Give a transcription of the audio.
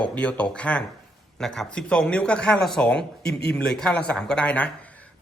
อกเดียวต่อข้าง นะครับ12 นิ้วก็ข้างละ 2 อิ่มๆเลยข้างละ 3 ก็ได้นะ